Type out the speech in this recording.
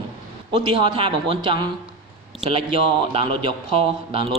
ឧទាហរណ៍ថាបងប្អូនចង់ select យក download យក post download។